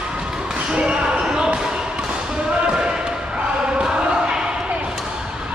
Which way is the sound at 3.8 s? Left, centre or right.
Centre.